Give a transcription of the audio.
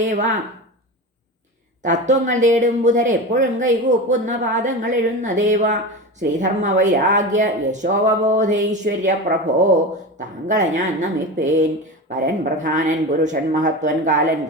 ദേവ. തത്വങ്ങൾ തേടും ബുധരെപ്പോഴും കൈകൂപ്പുന്ന പാദങ്ങൾ എഴുന്ന ദേവ. ശ്രീധർമ്മ വൈരാഗ്യ യശോവബോധൈശ്വര്യ പ്രഭോ താങ്കളെ ഞാൻ നമിപ്പേൻ. പരൻ പ്രധാനൻ പുരുഷൻ മഹത്വൻ കാലൻ.